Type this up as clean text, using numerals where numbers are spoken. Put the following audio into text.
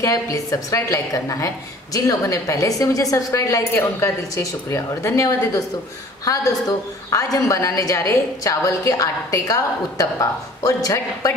किया है please subscribe like करना है। जिन लोगों ने पहले से मुझे सब्सक्राइब लाइक किया उनका दिल से शुक्रिया और धन्यवाद है दोस्तों। हाँ दोस्तों, आज हम बनाने जा रहे हैं चावल के आटे का उत्तप्पा और झटपट।